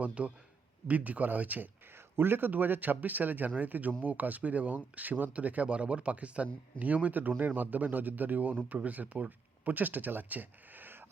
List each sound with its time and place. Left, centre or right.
0.0 s speech: right
2.1 s speech: right